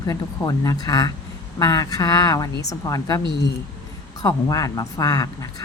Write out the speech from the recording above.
พื่อนทุกคนนะคะ มาค่ะวันนี้สมพรก็มี ของหวานมาฝากนะคะ